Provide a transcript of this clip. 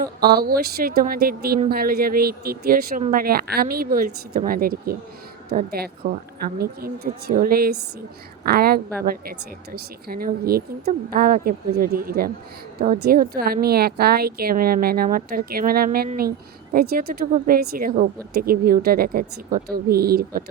অবশ্যই তোমাদের দিন ভালো যাবে এই তৃতীয় সোমবারে, আমি বলছি তোমাদেরকে। তো দেখো আমি কিন্তু চলে এসেছি আর এক বাবার কাছে, তো সেখানেও গিয়ে কিন্তু বাবাকে পুজো দিয়ে দিলাম। তো যেহেতু আমি একাই ক্যামেরাম্যান, আমার তো আর ক্যামেরাম্যান নেই, তাই যতটুকু পেরেছি দেখো উপর থেকে ভিউটা দেখাচ্ছি, কত ভিড় কত।